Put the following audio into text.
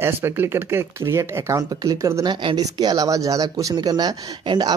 S पे click करके create account पर क्लिक कर देना है। एंड इसके अलावा ज़्यादा कुछ नहीं करना है। एंड।